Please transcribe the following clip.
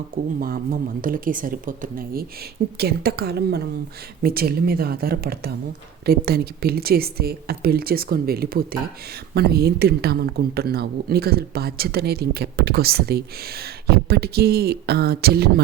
మా అమ్మ మందులకి సరిపోతున్నాయి. ఇంకెంతకాలం మనం మీ చెల్లి మీద ఆధారపడతాము? రేపు దానికి పెళ్లి చేస్తే అది పెళ్లి చేసుకొని వెళ్ళిపోతే మనం ఏం తింటామనుకుంటున్నావు? నీకు అసలు బాధ్యత అనేది ఇంకెప్పటికి వస్తుంది? ఎప్పటికీ చెల్లిని.